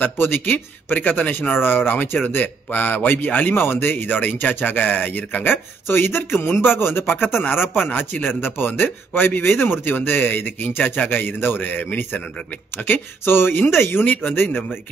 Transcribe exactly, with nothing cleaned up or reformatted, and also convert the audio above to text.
தற்போதைக்கு பெரிக்காத்தான் நேஷனலோட ஒரு அமைச்சர் வந்து ஒய்பி அலிமா வந்து இதோட இன்சார்ஜாக இருக்காங்க. ஸோ இதற்கு முன்பாக வந்து பக்கத்தான் அரப்பான் ஆட்சியில இருந்தப்போ வந்து ஒய்பி வேதமூர்த்தி வந்து இதுக்கு இன்சார்ஜாக இருந்த ஒரு மினிஸ்டர் நண்பர்களே. ஓகே, ஸோ இந்த யூனிட் வந்து இந்த